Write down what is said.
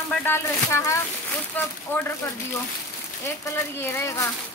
Number डाल रखा है, उस पर ऑर्डर कर दियो। एक कलर ये रहेगा।